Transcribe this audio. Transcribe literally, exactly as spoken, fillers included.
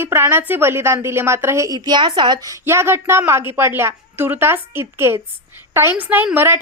प्राणाचे बलिदान दिले. मात्र हे इतिहासात या घटना मागे पडल्या. तुर्तास इतकेच. Times nine Marathi.